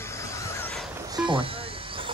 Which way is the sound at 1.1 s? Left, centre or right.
Centre.